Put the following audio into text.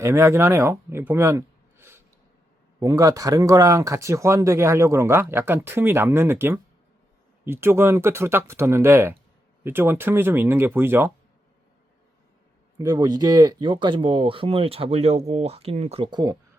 애매하긴 하네요. 보면 뭔가 다른 거랑 같이 호환되게 하려고 그런가? 약간 틈이 남는 느낌? 이쪽은 끝으로 딱 붙었는데 이쪽은 틈이 좀 있는 게 보이죠? 근데 뭐 이게 이것까지 뭐 흠을 잡으려고 하긴 그렇고.